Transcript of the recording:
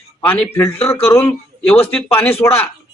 पाणी फिल्टर करून व्यवस्थित पाणी सोडा.